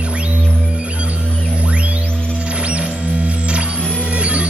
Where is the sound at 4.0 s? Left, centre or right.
Right.